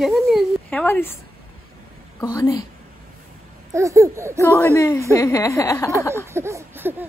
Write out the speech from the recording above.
है वारिस? कौन है, कौन है?